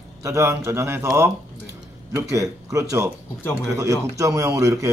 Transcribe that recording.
짜잔 짜잔 해서 네. 이렇게, 그렇죠. 국자 모양이죠. 그래서 예, 국자 모양으로 이렇게.